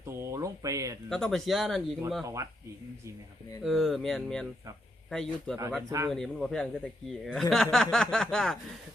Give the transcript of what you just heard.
ตัวลงไป ก็ต้องไปเสียนั่นอีก ตรวจ บ่ ประวัติอีกจริงๆนะครับ แม่น เออแม่นแม่น ครับ ใครอยู่ตรวจประวัติซุมื้อนี้มันบ่แพงคือแต่กี้เออ